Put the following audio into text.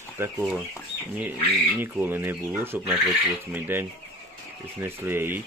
Такого ніколи не було, щоб на 38-й день знесли яєчко.